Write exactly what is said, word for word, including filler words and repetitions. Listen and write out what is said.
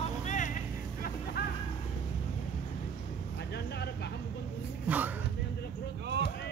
Ada anda ada paham bukan kuning.